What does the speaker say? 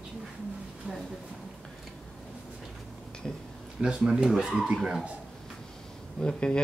Okay. Last Monday was 80 grams. Okay, yeah.